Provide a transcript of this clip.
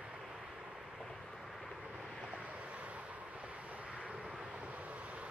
(no speech)